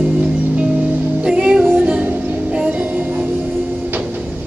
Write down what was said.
We were not ready.